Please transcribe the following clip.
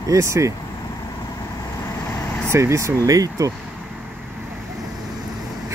Esse serviço leito.